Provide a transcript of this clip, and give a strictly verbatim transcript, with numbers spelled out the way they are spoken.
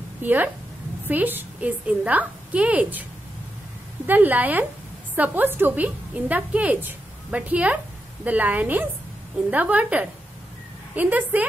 Here fish is in the cage. The lion supposed to be in the cage, but here the lion is in the water. In the same